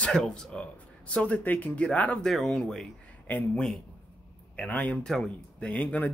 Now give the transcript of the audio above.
Of, so that they can get out of their own way and win. And I am telling you, they ain't going to